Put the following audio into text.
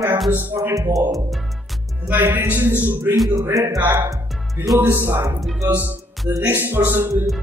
I have the spotted ball, and my intention is to bring the red back below this line because the next person will